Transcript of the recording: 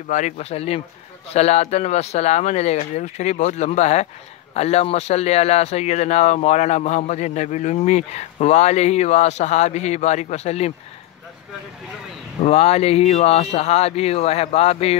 बारिक वसल्लम सलातन व सलामन अलैहि। दरूद शरीफ बहुत लंबा है। अल्लाहुम्मा सल्ली अला सय्यिदना व मौलाना मुहम्मद नबील उम्मी व आलिहि व सहाबिहि बारिक वसल्लम व आलिहि व सहाबिहि व अहबाबिहि।